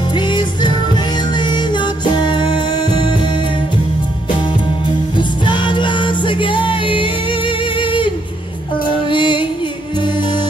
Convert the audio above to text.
Is there really no time to start once again loving you?